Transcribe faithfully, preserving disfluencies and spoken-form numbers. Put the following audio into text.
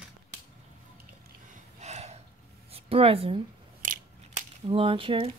Sprezen. Launcher.